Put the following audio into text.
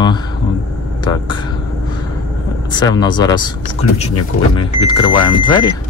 Так. Це в нас зараз включення, коли ми відкриваємо двері.